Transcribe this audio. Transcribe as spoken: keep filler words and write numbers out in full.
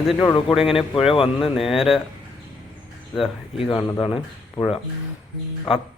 ഇതിന്റെ ഉള്ളിൽ കൂടി ഇങ്ങനെ പുഴ വന്ന് നേരെ ഇതാ ഈ കാണുന്നതാണ് പുഴ.